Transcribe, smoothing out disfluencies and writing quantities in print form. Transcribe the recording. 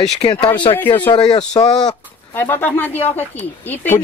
Esquentava isso aqui, a senhora ia só... Aí bota as mandioca aqui. E